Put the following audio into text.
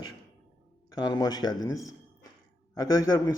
Kanalıma hoş geldiniz. Arkadaşlar, bugün